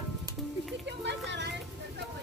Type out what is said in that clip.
Cikin masara ya shiga saboda.